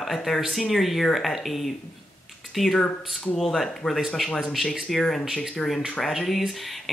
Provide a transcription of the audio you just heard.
At their senior year at a theater school where they specialize in Shakespeare and Shakespearean tragedies.